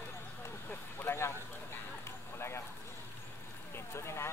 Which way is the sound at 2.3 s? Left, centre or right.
Left.